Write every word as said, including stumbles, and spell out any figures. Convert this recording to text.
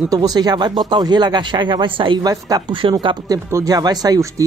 Então você já vai botar o gelo, agachar, já vai sair, vai ficar puxando o cabo o tempo todo, já vai sair os tiros.